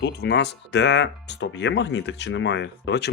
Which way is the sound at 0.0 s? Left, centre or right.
Left.